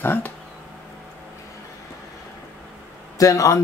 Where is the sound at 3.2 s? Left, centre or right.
Left.